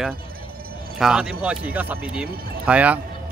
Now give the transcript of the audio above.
啊， 3點開始，而家12點。係啊。